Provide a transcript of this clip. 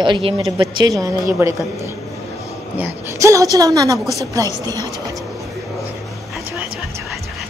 और ये मेरे बच्चे जो हैं ना, ये बड़े गंदे हैं यार। चलो चलो, नाना को सरप्राइज दे। आ जाओ आ जाओ आ जाओ आ जाओ आ जाओ।